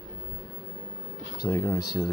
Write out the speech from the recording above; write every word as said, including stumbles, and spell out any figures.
So you're gonna see the